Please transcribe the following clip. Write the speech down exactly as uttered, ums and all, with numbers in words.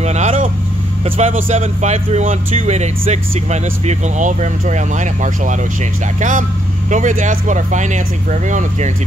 One Auto. That's five oh seven, five three one, two eight eight six. You can find this vehicle and all of our inventory online at marshall auto exchange dot com. Don't forget to ask about our financing for everyone with guaranteed